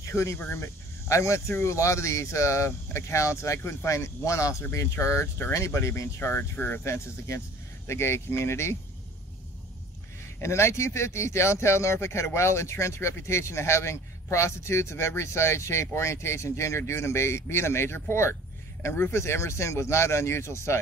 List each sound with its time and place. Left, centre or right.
0.0 s speech: left
6.8 s speech: left
10.4 s speech: left